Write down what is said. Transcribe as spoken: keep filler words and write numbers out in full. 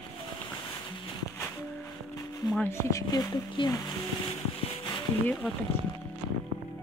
Масічки такі і отакі.